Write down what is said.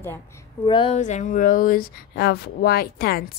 Them. Rows and rows of white tents.